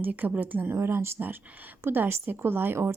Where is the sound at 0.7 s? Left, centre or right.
Right.